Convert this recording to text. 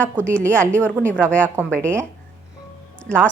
ಕುದೀಲಿ, ಅಲ್ಲಿವರೆಗೂ ನೀವು ರವೆ ಹಾಕ್ಕೊಬೇಡಿ. ಲಾಸ್ಟ್.